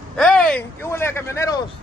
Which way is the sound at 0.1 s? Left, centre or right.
Centre.